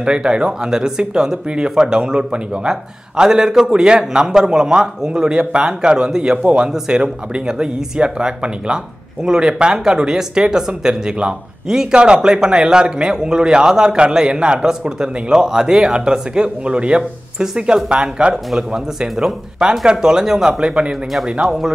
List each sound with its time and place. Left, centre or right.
0.0 s speech: centre